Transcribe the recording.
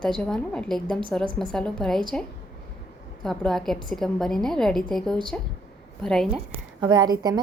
જવાનું એટલે એકદમ સરસ મસાલો ભરાઈ જાય. તો આપણું આ કેપ્સિકમ બનીને રેડી થઈ ગયું છે ભરાઈને. હવે આ રીતે મેં